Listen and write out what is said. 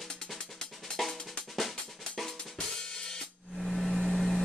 (no speech)